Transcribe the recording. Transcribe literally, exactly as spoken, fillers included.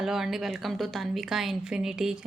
Hello అండి, welcome to Tanvika infinity.